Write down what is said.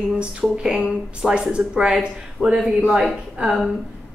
Talking slices of bread, whatever you like.